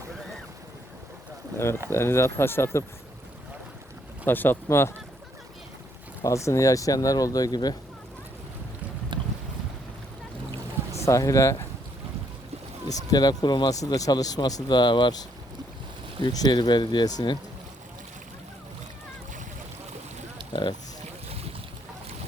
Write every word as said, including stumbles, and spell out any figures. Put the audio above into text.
Evet, denize taş atıp taş atma fazlını yaşayanlar olduğu gibi sahile iskele kurulması da çalışması da var Büyükşehir Belediyesi'nin. Evet.